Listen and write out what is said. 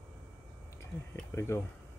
Okay, here we go.